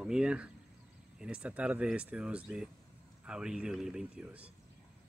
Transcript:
Comida en esta tarde de este 2 de abril de 2022.